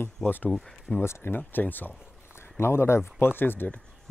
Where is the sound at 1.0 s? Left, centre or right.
Left.